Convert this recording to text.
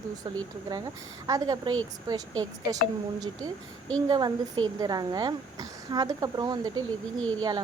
சொல்லிகிட்டு இருக்கிறாங்க. அதுக்கப்புறம் எக்ஸ்கர்ஷன் முடிஞ்சிட்டு இங்கே வந்து சேர்ந்துறாங்க. அதுக்கப்புறம் வந்துட்டு லிவிங் ஏரியாவில்.